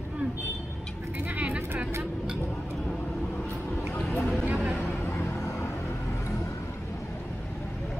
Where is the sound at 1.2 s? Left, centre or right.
Right.